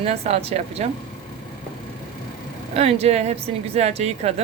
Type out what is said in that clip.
Salça yapacağım. Önce hepsini güzelce yıkadım.